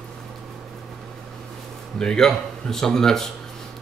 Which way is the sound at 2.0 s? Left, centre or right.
Centre.